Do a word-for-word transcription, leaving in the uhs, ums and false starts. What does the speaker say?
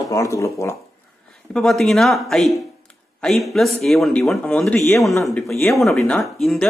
ப்ராப்ளத்துக்குள்ள போகலாம். இப்போ பார்த்தீங்கன்னா I I plus A one D one நம்ம வந்துட்டு ஏ ஒன் கண்டுபிடிப்போம். ஏ ஒன் அப்படின்னா இந்த.